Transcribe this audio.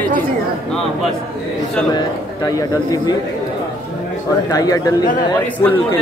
हाँ बस इस समय टाइया डलती हुई और टाइया डलनी है पुल के।